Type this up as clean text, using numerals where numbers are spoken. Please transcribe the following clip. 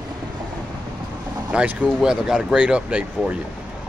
Nice cool weather. Got a great update for you.